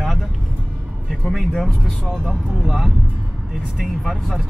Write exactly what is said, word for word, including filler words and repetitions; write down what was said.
Recomendamos, pessoal, dar um pulo lá. Eles têm vários artigos.